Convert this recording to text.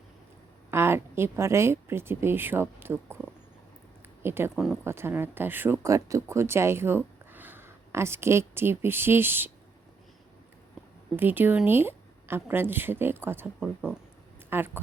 আর এপারে পৃথিবীর সব দুঃখ, এটা কোনো কথা না। তার সুখ আর দুঃখ যাই হোক, আজকে একটি বিশেষ ভিডিও নিয়ে আপনাদের সাথে কথা বলবো। আর।